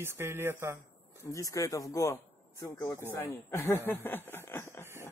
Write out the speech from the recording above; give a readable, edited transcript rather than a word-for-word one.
Индийское лето. Индийское лето в Го. Ссылка в описании. Да.